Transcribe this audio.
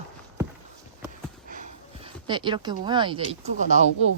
네, 이렇게 보면 이제 입구가 나오고.